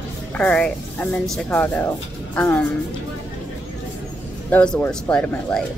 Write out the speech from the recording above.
All right, I'm in Chicago. That was the worst flight of my life.